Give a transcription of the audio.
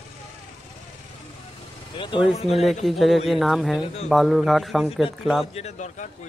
और इस मेले की जगह के नाम है बालूरघाट संकेत क्लब।